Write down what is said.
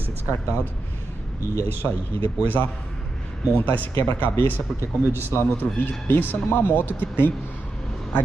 Ser descartado. E é isso aí. E depois a montar esse quebra-cabeça, porque como eu disse lá no outro vídeo, pensa numa moto que tem a